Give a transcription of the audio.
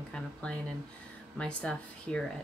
Kind of playing in my stuff here at